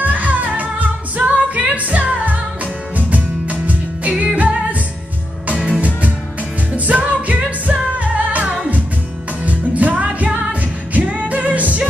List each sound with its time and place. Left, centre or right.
0.0 s music: right
6.9 s music: right